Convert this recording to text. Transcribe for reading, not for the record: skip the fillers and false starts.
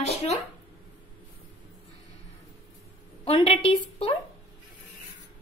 Mushroom, 1.5 teaspoon.